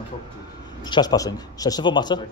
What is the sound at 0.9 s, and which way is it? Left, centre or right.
Speech, centre.